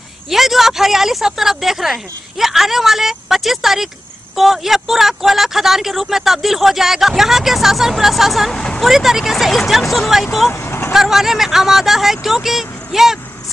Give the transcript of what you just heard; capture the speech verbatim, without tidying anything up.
ये जो आप हरियाली सब तरफ देख रहे हैं, ये आने वाले पच्चीस तारीख को ये पूरा कोयला खदान के रूप में तब्दील हो जाएगा। यहाँ के शासन प्रशासन पूरी तरीके से इस जन सुनवाई को करवाने में आमादा है, क्योंकि ये।